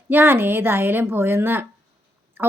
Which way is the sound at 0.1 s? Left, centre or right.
Right.